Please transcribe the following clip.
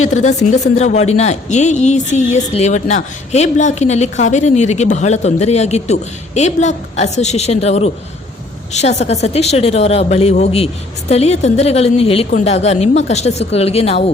ಕ್ಷೇತ್ರದ ಸಿಂಗಸಂದ್ರ ವಾರ್ಡಿನ AECS ಲೇಔಟ್ನ A ಬ್ಲಾಕಿನಲ್ಲಿ Kaveri ನೀರಿಗೆ ಬಹಳ ತೊಂದರೆಯಾಗಿತ್ತು. A block association ರವರು ಶಾಸಕ ಸತೀಶ್ ರೆಡ್ಡಿರವರ ಬಳಿ ಹೋಗಿ ಸ್ಥಳೀಯ ತೊಂದರೆಗಳನ್ನು ಹೇಳಿಕೊಂಡಾಗ, ನಿಮ್ಮ ಕಷ್ಟ ಸುಖಗಳಿಗೆ ನಾವು